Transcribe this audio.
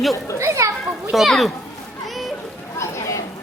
Tunjuk. Tu siapa punya? Tu apa tu?